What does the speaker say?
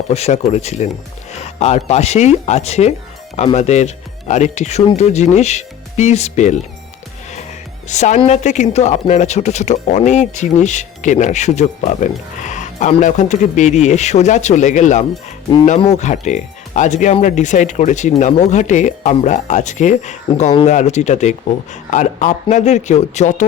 তপস্যা করেছিলেন। আর পাশেই আছে আমাদের আরেকটি সুন্দর জিনিস, পিস বেল। সারনাথে কিন্তু আপনারা ছোট ছোট অনেক জিনিস কেনার সুযোগ পাবেন। আমরা ওখান থেকে বেরিয়ে সোজা চলে গেলাম নমোঘাটে। আজকে আমরা ডিসাইড করেছি নমোঘাটে আমরা আজকে গঙ্গা আরতিটা দেখব। আর আপনাদেরকেও যত